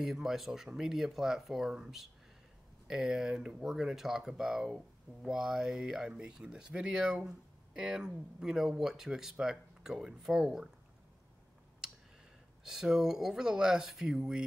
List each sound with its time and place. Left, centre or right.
0.0 s speech: centre
12.6 s speech: centre